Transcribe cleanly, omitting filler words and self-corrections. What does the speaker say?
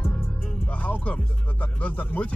But how come? Does that motivate?